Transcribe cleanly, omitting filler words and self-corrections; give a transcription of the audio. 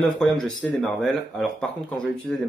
9 royaumes, je vais citer des Marvel. Alors par contre, quand je vais utiliser des